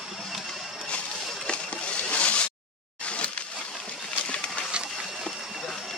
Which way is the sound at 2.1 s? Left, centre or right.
Left.